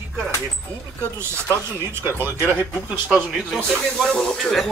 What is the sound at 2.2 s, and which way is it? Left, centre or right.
Speech, right.